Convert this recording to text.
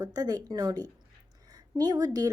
ನೋಡಿ. ನೀವು ದೀರ್ಘ.